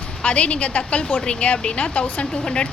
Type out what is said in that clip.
அதே நீங்கள் தக்கல் போடுறீங்க அப்படின்னா 1200.